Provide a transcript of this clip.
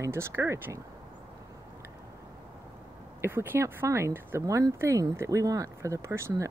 Discouraging. If we can't find the one thing that we want for the person that